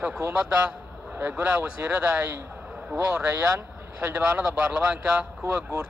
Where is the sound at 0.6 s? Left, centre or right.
Right.